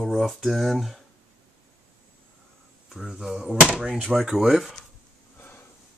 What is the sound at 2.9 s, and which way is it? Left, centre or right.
Speech, centre.